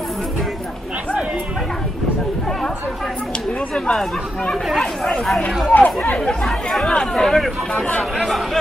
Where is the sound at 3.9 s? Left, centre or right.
Centre.